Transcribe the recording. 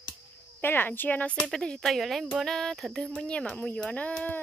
Bé là chia nó sẽ bây giờ tao vô lên bữa nó thật tư muốn nhẹ mà mua vô nó.